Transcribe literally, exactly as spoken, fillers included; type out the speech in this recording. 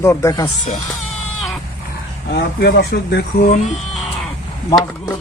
দেখাচ্ছে। আহ, প্রিয় দর্শক, দেখুন মাছগুলো।